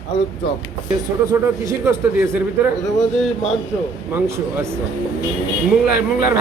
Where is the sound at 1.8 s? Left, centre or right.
Centre.